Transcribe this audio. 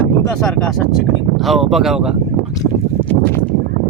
दुधासारखा असा चिकणी. हो, बघा बघा.